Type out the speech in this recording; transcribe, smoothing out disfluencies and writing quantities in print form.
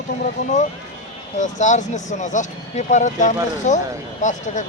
তোমরা কোনো চার্জ নিচ্ছ না, জাস্ট পেপারের দাম নিচ্ছ 5 টাকা।